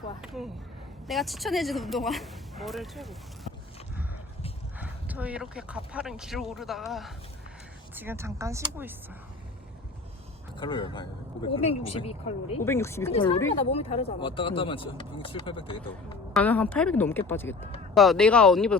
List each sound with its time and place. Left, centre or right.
1.0 s speech: centre
4.8 s speech: centre
10.6 s speech: centre